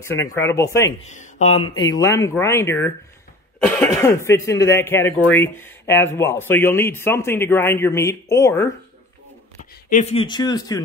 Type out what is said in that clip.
It's an incredible thing. A LEM grinder fits into that category as well. So you'll need something to grind your meat, or if you choose to